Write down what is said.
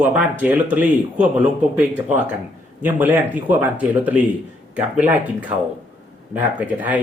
รัวบ้านเจลอตเตอรี่ขั้วมาลงโปงเปงจะพ่อกันยังมือแรงที่ขั้วบ้านเจลอตเตอรี่กับเวลากินเขาว นะครับก็จะให้